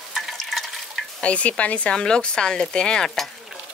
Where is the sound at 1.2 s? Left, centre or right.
Left.